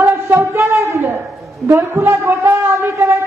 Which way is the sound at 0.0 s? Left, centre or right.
Right.